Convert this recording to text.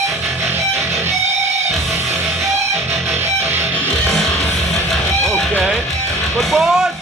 OK. Pojď, pojď!